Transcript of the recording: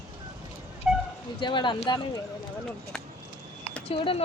విజయవాడ అందాలే వేరే లెవెల్ ఉంటుంది. చూడండి.